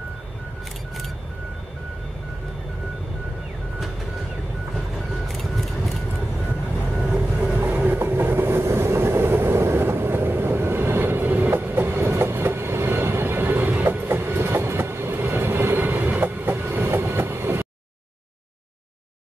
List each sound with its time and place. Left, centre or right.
5.3 s a sound: centre
7.0 s train: centre
7.5 s train: right
13.8 s train: right